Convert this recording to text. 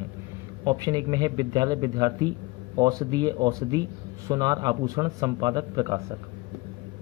Option एक में है विद्यालय विद्यार्थी, औषधीय औषधि, सुनार आभूषण, संपादक प्रकाशक।